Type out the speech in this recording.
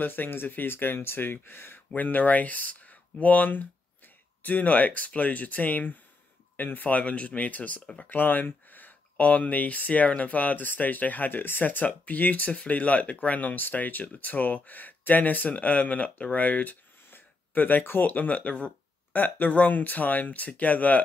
Of things if he's going to win the race. One, do not explode your team in 500 meters of a climb. On the Sierra Nevada stage, they had it set up beautifully like the Granon stage at the Tour. Dennis and Ehrman up the road, but they caught them at the wrong time together.